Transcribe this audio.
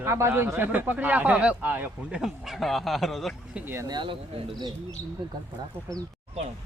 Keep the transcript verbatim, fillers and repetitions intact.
આ બાજુ શેમડું પકડી રાખો હવે. આ એ કુંડે મારો તો. એને આલો કુંડ ને. ઘર ભડાકો કરી. પણ.